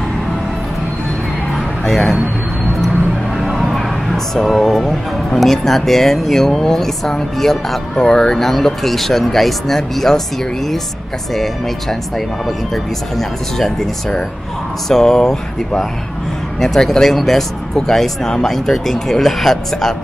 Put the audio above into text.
Ayan. So, ma-meet natin yung isang BL actor ng location, guys, na BL series. Kasi may chance tayo makapag-interview sa kanya kasi estudyante ni sir. So, di ba? Na-try ko talaga yung best ko, guys, na ma-entertain kayo lahat sa